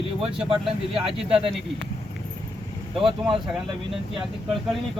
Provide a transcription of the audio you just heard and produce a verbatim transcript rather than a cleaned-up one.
दिली, वळसे पाटलांनी दिली, अजितदादांनी दिली. तेव्हा तुम्हाला सगळ्यांना विनंती अगदी कळकळीने.